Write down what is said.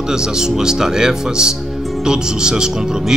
Todas as suas tarefas, todos os seus compromissos.